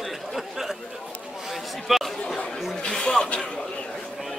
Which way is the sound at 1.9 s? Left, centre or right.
Centre.